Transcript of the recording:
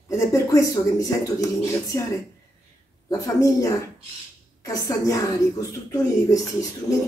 Ed è per questo che mi sento di ringraziare la famiglia Castagnari, costruttori di questi strumenti.